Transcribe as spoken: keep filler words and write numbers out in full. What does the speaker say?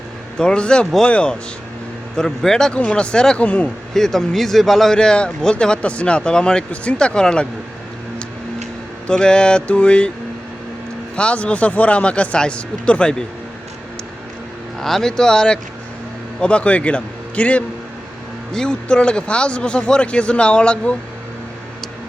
তোর যে বয়স, তোর বেড়া কমু না সেরা কমু সে তো আমি নিজে ভালো হয়ে বলতে পারতাছি না, তবে আমার একটু চিন্তা করা লাগবে। তবে তুই পাঁচ বছর পর আমার কাছে আইস, উত্তর পাইবে। আমি তো আর এক অবাক হয়ে গেলাম, কিরে এই উত্তর লাগে পাঁচ বছর পরে কে জন্য আওয়া লাগবো?